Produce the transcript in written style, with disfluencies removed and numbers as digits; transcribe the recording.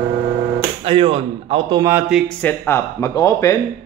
Ayun, automatic setup. Mag-open.